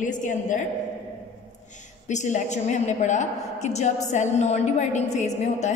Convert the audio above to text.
के अंदर पिछले लेक्चर में हमने पढ़ा कि जब cell non dividing phase में होता।